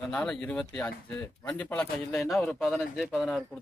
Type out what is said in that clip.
அதனால 25. வண்டி பழக்கம் இல்லைன்னா ஒரு 15 16.